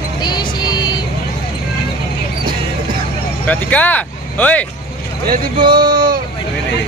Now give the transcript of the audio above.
Pratika ओए। ए दीपू।